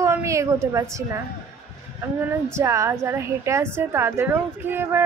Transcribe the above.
আমি এগোতে পারছি না। আমি বললাম যারা হেঁটে আসছে তাদেরও কি এবার।